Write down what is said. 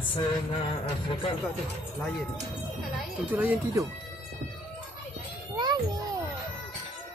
Singa Afrika. Tengok tu, lion. Tu lion tidur. Lion.